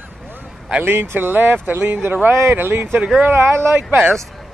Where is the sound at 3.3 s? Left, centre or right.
Right.